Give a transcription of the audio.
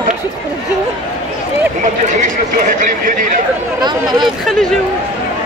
ممثل خميس مفتوح إقليم جديدة. دخلوا جوا.